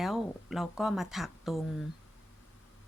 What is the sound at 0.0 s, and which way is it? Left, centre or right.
Speech, centre.